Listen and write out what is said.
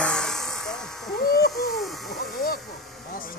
Ô, louco! Nossa.